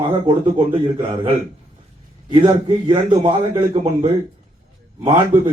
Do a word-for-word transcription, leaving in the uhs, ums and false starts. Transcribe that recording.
கொடுத்து கொண்டு இருக்கிறார்கள். இதற்கு இரண்டு மாதங்களுக்கு முன்பு மாண்புமிகு.